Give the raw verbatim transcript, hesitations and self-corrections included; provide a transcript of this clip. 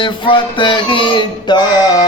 ഫതഹിട്ട.